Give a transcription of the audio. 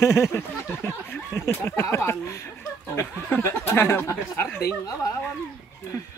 Awan. Sarding, awan.